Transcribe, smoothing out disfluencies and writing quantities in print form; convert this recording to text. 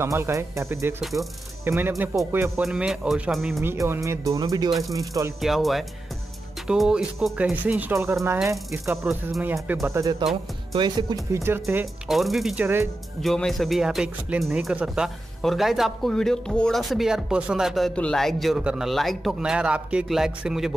कमाल का है, यहाँ पे देख सकते हो। ये मैंने अपने पोको F1 में और Xiaomi Mi A1 में दोनों भी डिवाइस में इंस्टॉल किया हुआ है। तो इसको कैसे इंस्टॉल करना है इसका प्रोसेस मैं यहाँ पे बता देता हूँ। तो ऐसे कुछ फीचर थे और भी फीचर है जो मैं सभी यहाँ पे एक्सप्लेन नहीं कर सकता। और गाइज आपको वीडियो थोड़ा सा भी यार पसंद आता है तो लाइक जरूर करना, लाइक ठोकना यार, आपके एक लाइक से मुझे।